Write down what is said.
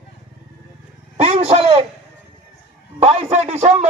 3 সালে 22শে ডিসেম্বর।